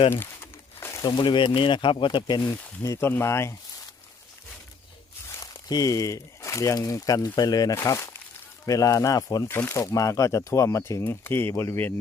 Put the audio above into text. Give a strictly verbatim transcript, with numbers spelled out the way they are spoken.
น ตรงบริเวณนี้นะครับก็จะเป็นมีต้นไม้ ที่เรียงกันไปเลยนะครับ เวลาหน้าฝนฝนตกมาก็จะท่วมมาถึงที่บริเวณ